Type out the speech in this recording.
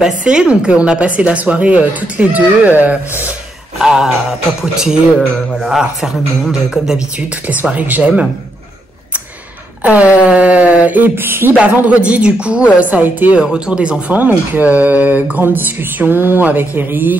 Passé, donc on a passé la soirée toutes les deux à papoter, voilà, à refaire le monde comme d'habitude, toutes les soirées que j'aime. Et puis bah, vendredi, du coup, ça a été retour des enfants, donc grande discussion avec Eric.